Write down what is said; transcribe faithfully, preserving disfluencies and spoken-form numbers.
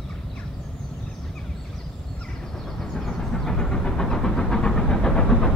(no speech)